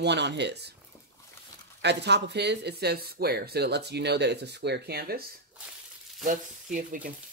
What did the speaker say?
One on his. At the top of his, it says square, so it lets you know that it's a square canvas. Let's see if we can